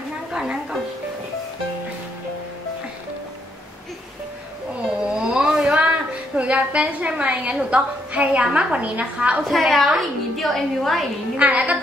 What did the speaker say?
นั่งก่อนนั่งก่อน โอ้ยว่าหนูอยากเต้นใช่ไหมงั้นหนูต้องพยายามมากกว่านี้นะคะโอเค ใช่แล้วอีกนิดเดียวเองพี่ว่าอีกนิดเดียว อ่ะแล้วก็